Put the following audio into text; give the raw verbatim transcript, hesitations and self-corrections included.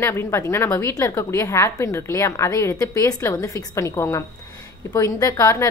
அப்படின்னு பார்த்தீங்கன்னா நம்ம வீட்டில் இருக்கக்கூடிய ஹேர் பின் இருக்கு இல்லையா, அதை எடுத்து பேஸ்ட்டில் வந்து ஃபிக்ஸ் பண்ணிக்கோங்க. இப்போ இந்த கார்னர்.